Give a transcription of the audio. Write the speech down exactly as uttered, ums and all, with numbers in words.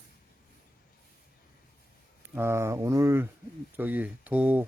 아, 오늘 저기 도.